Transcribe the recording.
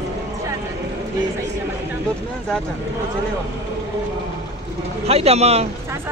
Ndio tumeanza hata tumechelewa. Hi Dama.